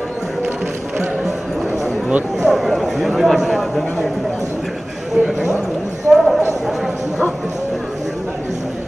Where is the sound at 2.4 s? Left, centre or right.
Centre.